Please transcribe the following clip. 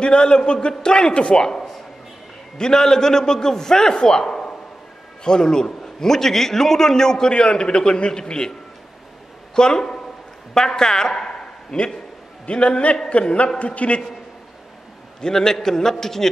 Dinaa la bëgg 30 fois, dinaa la gën a bëgg 20 fois. Xoola loolu, mujj gi lu mu doon ñëw kër yonent bi da koy multiplier. Kon bàkkaar nit dina nekk nattu ci nit, dina nekk nattu ci nit.